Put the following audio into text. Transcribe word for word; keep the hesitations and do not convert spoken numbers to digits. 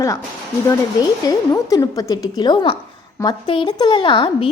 இதோட வெயிட்டு நூற்றி முப்பத்தெட்டு கிலோவாம். மற்ற இடத்துலலாம்.